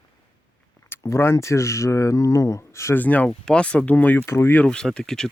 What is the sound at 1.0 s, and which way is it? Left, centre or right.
Speech, left.